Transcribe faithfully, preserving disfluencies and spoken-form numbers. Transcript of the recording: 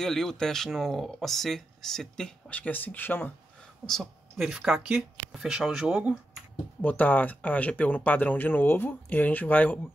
Ali o teste no O C C T, acho que é assim que chama. Vamos só verificar aqui, fechar o jogo, botar a G P U no padrão de novo e a gente vai